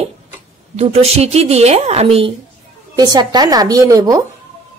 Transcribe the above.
দুটো সিটি দিয়ে আমি প্রেশারটা নামিয়ে নেব।